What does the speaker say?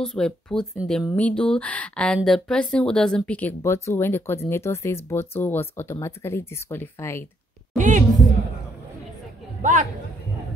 Were put in the middle, and the person who doesn't pick a bottle when the coordinator says bottle was automatically disqualified. Hips. Back.